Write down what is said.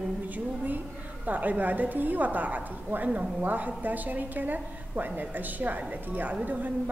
وجوب عبادته وطاعته، وأنه واحد لا شريك له، وأن الأشياء التي يعبدها.